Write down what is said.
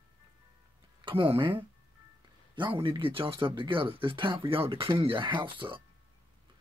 Come on, man. Y'all need to get y'all stuff together. It's time for y'all to clean your house up.